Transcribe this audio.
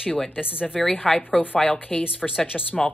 To it. This is a very high profile case for such a small